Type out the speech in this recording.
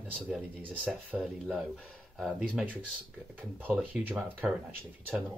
Of the LEDs are set fairly low. These matrix can pull a huge amount of current actually if you turn them